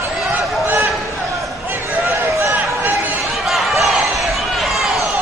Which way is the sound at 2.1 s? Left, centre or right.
Right.